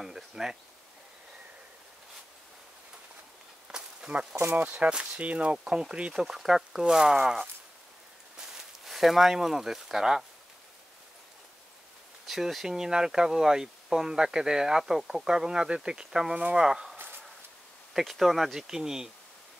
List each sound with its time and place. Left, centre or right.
0.0 s speech: centre
3.6 s walk: centre
4.1 s speech: centre
12.3 s speech: centre
16.9 s a sound: right
17.9 s speech: centre